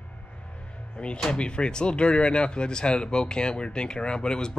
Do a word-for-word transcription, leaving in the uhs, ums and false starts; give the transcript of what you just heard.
I mean, you can't be free. It's a little dirty right now because I just had it at boat camp. We were dinking around, but it was.